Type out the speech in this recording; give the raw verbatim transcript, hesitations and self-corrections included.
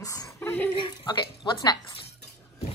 Okay, what's next?